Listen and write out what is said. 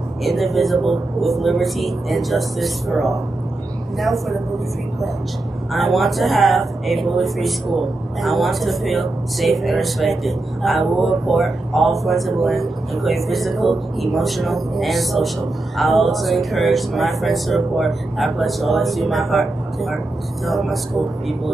Indivisible, with liberty and justice for all. Now for the Bully Free Pledge. I want to have a bully-free school. I want to feel safe and respected. I will report all forms of bullying, including physical, emotional, and social. I will also encourage my friends to report. I pledge to always do my part to help my school be bully.